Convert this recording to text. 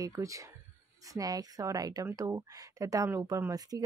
कुछ स्नैक्स और आइटम। तो तथा हम लोग ऊपर मस्ती।